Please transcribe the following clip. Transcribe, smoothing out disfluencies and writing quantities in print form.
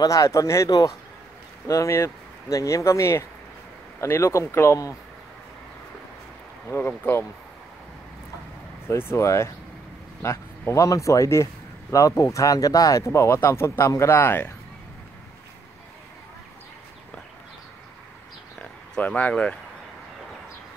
มาถ่ายต้นนี้ให้ดู มันมีอย่างนี้มันก็มี อันนี้ลูกกลมๆลูกกลมๆสวยๆนะผมว่ามันสวยดีเราปลูกทานก็ได้จะบอกว่าตำส้มตำก็ได้ สวยมากเลย